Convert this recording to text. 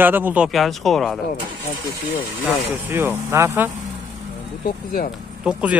Pul topgani chiqaveradi. Kamko'si yo'q. Kamko'si yo'q. Narxi? Bu 9,5. 9.